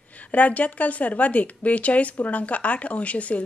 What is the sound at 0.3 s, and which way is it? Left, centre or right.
Speech, left.